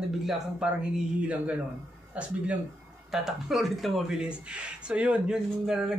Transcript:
Bigla kang parang hinihilang ganon. Tapos biglang tatakbo ulit na mabilis. So yun yung.